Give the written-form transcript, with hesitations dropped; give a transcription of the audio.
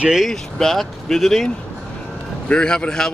Jay's back visiting. Very happy to have